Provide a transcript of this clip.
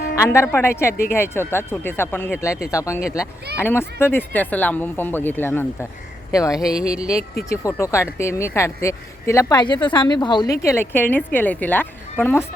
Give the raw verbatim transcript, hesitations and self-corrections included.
अंधार पडायच्या आधी घ्यायचा होता. छोटीचा पण घेतलाय, तिचा पण घेतलाय आणि मस्त दिसते असं लांबून पण बघितल्यानंतर. तेव्हा हे ही लेक तिची फोटो काढते, मी काढते. तिला पाहिजे तसं आम्ही भावली केलं, खेळणीच केलं तिला पण मस्त.